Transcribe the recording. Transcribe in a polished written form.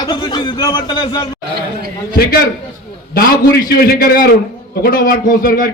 నిద్ర పట్టలేదు సార్. శంకర్ దాకూరి శివశంకర్ గారు 1వ వార్డు కౌన్సిలర్ గారు.